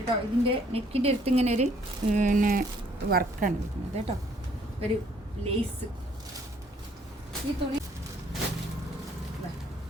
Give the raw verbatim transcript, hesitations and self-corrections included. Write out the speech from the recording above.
കേട്ടോ. ഇതിന്റെ നെക്കിന്റെ അടുത്ത് ഇങ്ങനെ ഒരു പിന്നെ വർക്കാണ് വരുന്നത് കേട്ടോ, ഒരു ലേസ്. ഈ തുണി. ദാ.